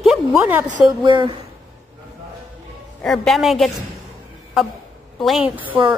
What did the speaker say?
Get one episode where Batman gets blamed for